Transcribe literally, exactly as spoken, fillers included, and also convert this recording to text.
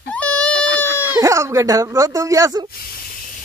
अब गड्ढा रो तू भी आसू।